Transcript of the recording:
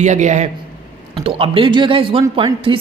दिया गया है। तो अपडेट जो है गाइस 1.3।